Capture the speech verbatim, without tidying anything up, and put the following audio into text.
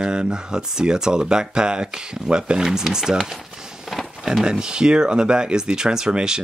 And let's see, that's all the backpack and weapons and stuff. And then here on the back is the transformation.